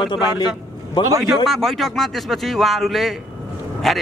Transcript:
बैठकमा त्यसपछि उहाँहरूले।